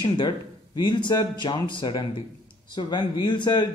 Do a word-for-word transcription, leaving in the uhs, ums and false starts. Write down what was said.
That wheels are jammed suddenly. So when wheels are